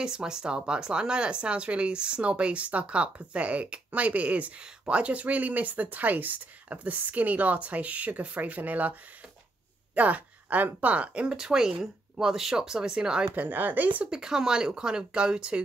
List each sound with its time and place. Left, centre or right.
0.0 s speech: centre
9.9 s speech: right
11.3 s speech: centre
13.3 s speech: right
14.1 s speech: centre